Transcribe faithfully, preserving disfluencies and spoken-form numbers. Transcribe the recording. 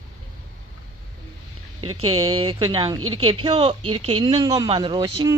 이렇게 그냥 이렇게 펴 이렇게 있는 것만으로 식.